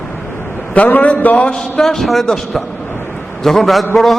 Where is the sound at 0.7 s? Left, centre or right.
Left.